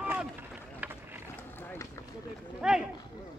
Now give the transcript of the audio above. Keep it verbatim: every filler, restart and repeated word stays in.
Hey!